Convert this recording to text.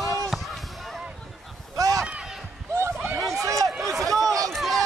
Player!